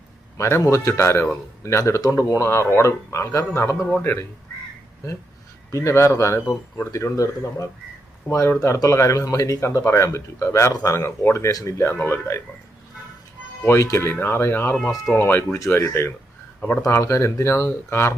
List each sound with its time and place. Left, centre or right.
0.3 s speech: left
5.7 s speech: left
13.9 s speech: left
15.5 s speech: left
16.8 s speech: left